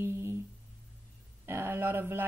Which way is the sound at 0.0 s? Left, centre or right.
Right.